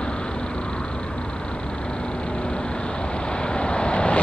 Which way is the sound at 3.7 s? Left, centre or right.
Left.